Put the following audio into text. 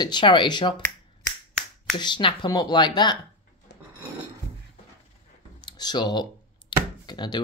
At charity shop. Just snap them up like that. So, gonna do